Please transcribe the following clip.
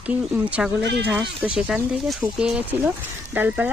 কি ছাগলেরই ঘাস, তো সেখান থেকে শুকিয়ে গেছিলো ডালপালা।